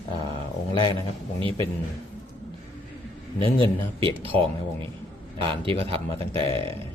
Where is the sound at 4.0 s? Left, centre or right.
Right.